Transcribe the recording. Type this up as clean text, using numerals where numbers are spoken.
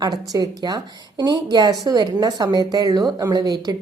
അടച്ച് വെക്കുക. ഇനി ഗ്യാസ് വരുന്ന സമയത്തേ ഉള്ളൂ നമ്മൾ വെയിറ്റ്.